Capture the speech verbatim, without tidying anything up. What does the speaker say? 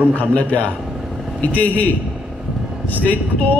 Khamla pya ite hi state.